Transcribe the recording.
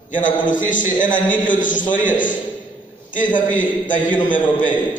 Για να ακολουθήσει ένα νήπιο της ιστορίας. Τι θα πει να γίνουμε Ευρωπαίοι;